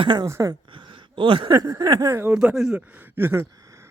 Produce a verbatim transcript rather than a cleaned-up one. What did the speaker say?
Oradan işte.